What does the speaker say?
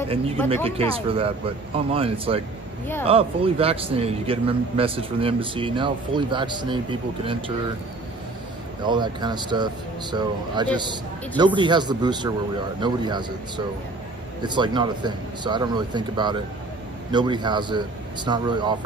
And you can make a case for that, but online it's like, oh, fully vaccinated. You get a message from the embassy. Now fully vaccinated people can enter, all that kind of stuff. So I just, nobody has the booster where we are. Nobody has it. So it's like not a thing. So I don't really think about it. Nobody has it. It's not really offered.